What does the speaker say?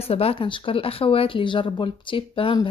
بالمناسبة كنشكر الأخوات اللي جربوا ال petit pain.